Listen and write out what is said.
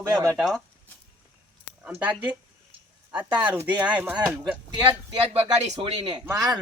બે બટાવો આમ તાકજે. આ તારું દે આય મારા લુગડા. તે જ બગાડી છોડીને. મારા.